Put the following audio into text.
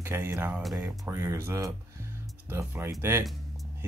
and all that, prayers up, stuff like that.